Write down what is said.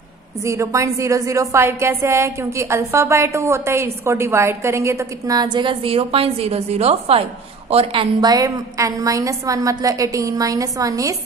0.005 कैसे आया? क्योंकि अल्फा बाय 2 होता है, इसको डिवाइड करेंगे तो कितना आ जाएगा? 0.005। और n by n minus 1 मतलब 18 माइनस 1 is